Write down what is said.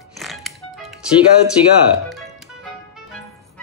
違う違う。